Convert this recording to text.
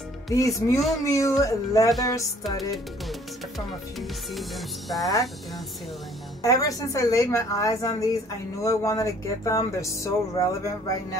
These Miu Miu leather studded boots from a few seasons back, but they're on sale right now. Ever since I laid my eyes on these, I knew I wanted to get them. They're so relevant right now.